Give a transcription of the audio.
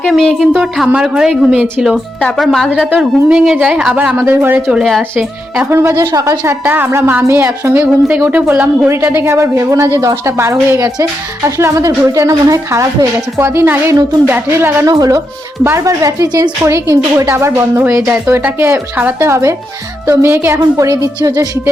মেয়ে কিন্তু ওর ঠাম্মার ঘরেই ঘুমিয়েছিল, তারপর মাঝরাতে ওর ঘুম ভেঙে যায়, আবার আমাদের ঘরে চলে আসে। এখন বাজে সকাল 7টা, আমরা মা মেয়ে একসঙ্গে ঘুম থেকে উঠে পড়লাম। ঘড়িটা দেখে আবার ভেবো না যে 10টা পার হয়ে গেছে, আসলে আমাদের ঘড়িটা না মনে হয় খারাপ হয়ে গেছে। কদিন আগেই নতুন ব্যাটারি লাগানো হলো, বারবার ব্যাটারি চেঞ্জ করি কিন্তু ঘড়িটা আবার বন্ধ হয়ে যায়, তো এটাকে সারাতে হবে। তো মেয়েকে এখন পরিয়ে দিচ্ছি হচ্ছে শীতের।